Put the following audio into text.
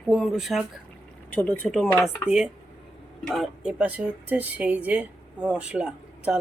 কুমড়ো শাক ছোট ছোট মাছ দিয়ে, আর এপাশে হচ্ছে সেই যে মশলা, চাল।